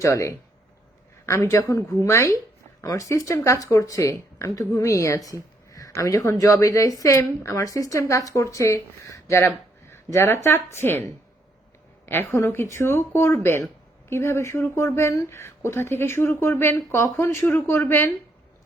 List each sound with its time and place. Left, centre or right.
0.0 s a woman's voice: left